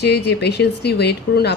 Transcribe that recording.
যে patiently wait করুন।